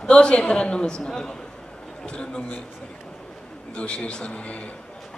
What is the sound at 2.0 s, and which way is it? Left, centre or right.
Speech, left.